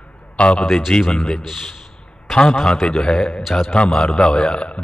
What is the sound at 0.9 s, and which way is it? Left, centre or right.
Speech, centre.